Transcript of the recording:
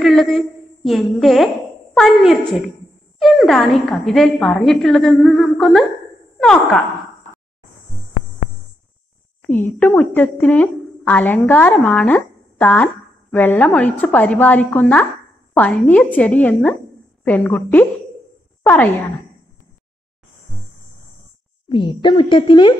ഉള്ളത് എന്റെ പന്നീർ ചെടി. എന്താണ് ഈ കവിതയിൽ പറഞ്ഞിട്ടുള്ളതെന്ന് നമുക്കൊന്ന് നോക്കാം. വീട്ടുമുറ്റത്തിന് അലങ്കാരമാണ് താൻ വെള്ളമൊഴിച്ച് പരിപാലിക്കുന്ന പന്നീർ ചെടി എന്ന് പെൺകുട്ടി പറയാണ്. വീട്ടുമുറ്റത്തിന്.